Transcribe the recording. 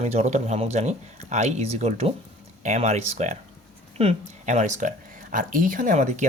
আমি জড়তার ভ্রামক জানি I is equal to M R square, M R square. আর এইখানে আমাদের কি